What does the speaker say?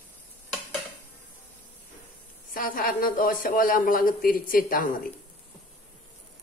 സാധാരണ ദോശ പോലെ നമ്മളങ്ങ് തിരിച്ചിട്ടാൽ മതി.